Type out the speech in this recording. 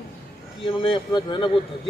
कि इन्होंने अपना जो है ना वो।